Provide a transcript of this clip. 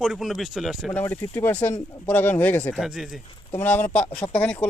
পরিপূর্ণ বীজ চলে আসছে। মোটামুটি 50% পরাগায়ন হয়ে গেছে এটা। হ্যাঁ, জি জি। তো মানে আমরা সপ্তাহখানিক।